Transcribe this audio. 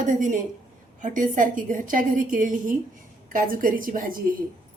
पद्धतीने हॉटेलसारखी घरच्या घरी केलेली ही काजू करीची भाजी आहे.